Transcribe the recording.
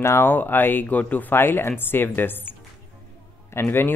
Now I go to file and save this. And when you